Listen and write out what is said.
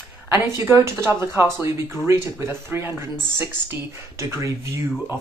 And if you go to the top of the castle, you'll be greeted with a 360-degree view of